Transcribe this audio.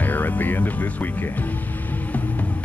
At the end of this weekend.